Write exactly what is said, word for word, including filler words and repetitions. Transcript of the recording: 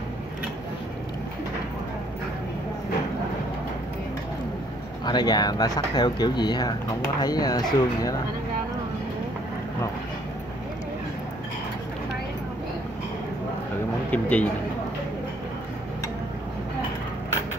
Ở đây gà người ta sắc theo kiểu gì ha, không có thấy xương gì hết đó. Không. Thử cái món kim chi này.